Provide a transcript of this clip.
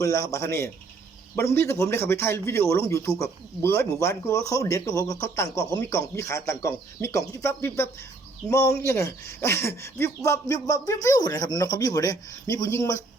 แล้วครับบัดนี้ มันมีแต่ผมได้เข้าไปถ่ายวิดีโอลง YouTube กับเบื่อหมู่บ้านก็ว่าเขาเด็ดก็ผมเขาตั้งกล้องเขามีกล้องมีขาตั้งกล้องมีกล้องวิบวับวิบวับมองยังไง วิบวับวิบวับวิบวิวนะครับน้องเขามีผมเด้มีผู้หญิงมา